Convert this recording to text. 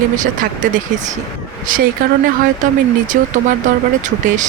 মিলেমিশে থাকতে দেখেছি। সেই কারণে হয়তো আমি নিজেও তোমার দরবারে ছুটে এসেছি।